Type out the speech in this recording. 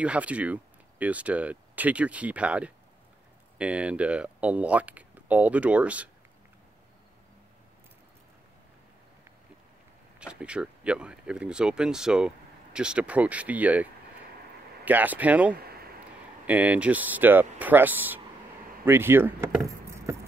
You have to do is to take your keypad and unlock all the doors. Just make sure, yep, everything is open. So just approach the gas panel and just press right here.